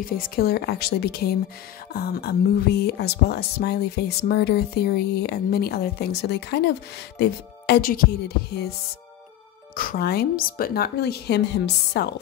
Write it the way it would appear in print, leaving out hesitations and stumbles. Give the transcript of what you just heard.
Face Killer actually became a movie, as well as Smiley Face Murder Theory and many other things. So they've educated his crimes, but not really him himself.